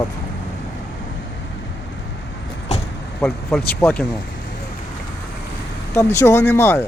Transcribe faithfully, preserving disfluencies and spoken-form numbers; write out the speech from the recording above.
Фаль- Фальшпакіну. Там нічого немає.